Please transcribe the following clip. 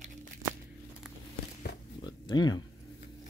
But damn.